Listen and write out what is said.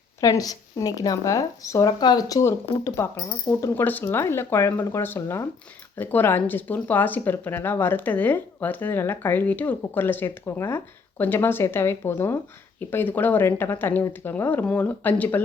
Friends, இன்றைக்கி நம்ம சொரக்காய் வச்சு ஒரு கூட்டு பார்க்கலாம். கூட்டுன்னு கூட சொல்லலாம், இல்லை குழம்புன்னு கூட சொல்லலாம். அதுக்கு ஒரு 5 ஸ்பூன் பாசிப்பருப்பு நல்லா வறுத்தது நல்லா கழுவிட்டு ஒரு குக்கரில் சேர்த்துக்கோங்க. கொஞ்சமாக சேர்த்தாவே போதும். இப்போ இது கூட ஒரு 2 டம்ளர் தண்ணி ஊற்றிக்கோங்க. ஒரு 3-5 பல்.